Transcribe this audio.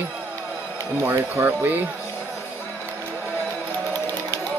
And Mario Kart Wii.